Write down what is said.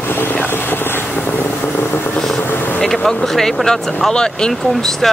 Ja. Ik heb ook begrepen dat alle inkomsten